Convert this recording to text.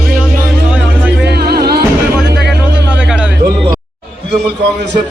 অভিনন্দন, সবাই ভালো থাকবে, নতুন বছরটাকে নতুনভাবে কাটাবে। ধন্যবাদ। তৃণমূল কংগ্রেসের।